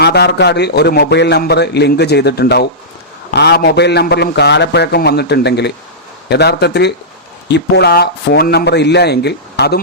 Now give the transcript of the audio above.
ആധാർ കാർഡിൽ ഒരു mobile number link ചെയ്തിട്ടുണ്ടാവും. ആ മൊബൈൽ നമ്പറിലും കാലപ്പഴക്കം വന്നിട്ടുണ്ടെങ്കിൽ, യഥാർത്ഥത്തിൽ ഇപ്പോൾ ആ ഫോൺ നമ്പർ ഇല്ല എങ്കിൽ അതും.